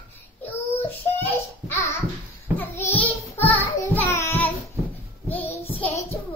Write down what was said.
U, S, A, V for van, V, S.